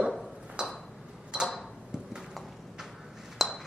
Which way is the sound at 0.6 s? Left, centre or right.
Centre.